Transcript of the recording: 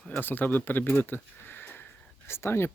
Ясно, треба буде перебілити стайню.